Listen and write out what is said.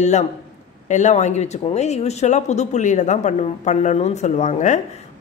எல்லாம் வாங்கி வச்சுக்கோங்க. இது யூஸ்வலாக புது புளியில் தான் பண்ணணும்னு சொல்லுவாங்க.